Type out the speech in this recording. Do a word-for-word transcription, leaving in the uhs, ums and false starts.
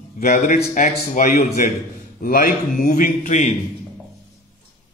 Whether it's X, Y or Z, like moving train.